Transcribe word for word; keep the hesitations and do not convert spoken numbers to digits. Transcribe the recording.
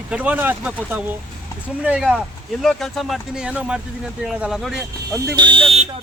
ಕಡಿವಾಣ ಹಾಕ್ಬೇಕು ತಾವು. ಸುಮ್ಮನೆ ಈಗ ಎಲ್ಲೋ ಕೆಲಸ ಮಾಡ್ತೀನಿ, ಏನೋ ಮಾಡ್ತಿದ್ದೀನಿ ಅಂತ ಹೇಳೋದಲ್ಲ. ನೋಡಿ, ಹಂದಿಗಳು ಇಲ್ಲೇ.